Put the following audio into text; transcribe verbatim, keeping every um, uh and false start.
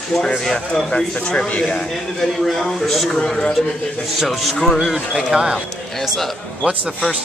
Trivia. That's the trivia guy. End of any round, They're screwed. They're so screwed. Hey, Kyle. Hey, what's up? What's the first